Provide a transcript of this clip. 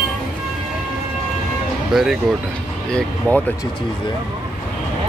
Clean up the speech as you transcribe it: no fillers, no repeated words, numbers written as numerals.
Very good, एक बहुत अच्छी चीज़ है।